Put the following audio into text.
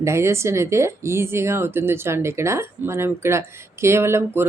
Digestion అయితే ఈజీగా అవుతుంది చూడండి. ఇక్కడ మనం ఇక్కడ కేవలం.